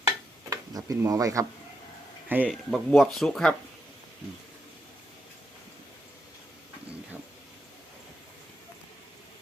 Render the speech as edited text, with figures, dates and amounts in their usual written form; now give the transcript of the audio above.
ดับปิดหม้อไว้ครับ ให้บักบวบสุกครับ นี่ครับ